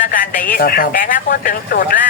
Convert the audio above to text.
แล้วกัน แต่ ครับ ครับ แต่ถ้าพูดถึงสูตรลา